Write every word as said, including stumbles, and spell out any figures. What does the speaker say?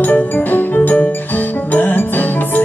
ما تنسي.